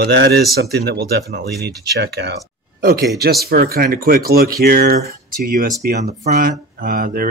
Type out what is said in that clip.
That is something that we'll definitely need to check out. Okay, just for a kind of quick look here, two USB on the front. There